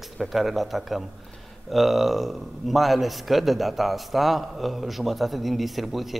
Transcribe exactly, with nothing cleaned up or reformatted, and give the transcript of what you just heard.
Pe care îl atacăm. Uh, mai ales că, de data asta, uh, jumătate din distribuție.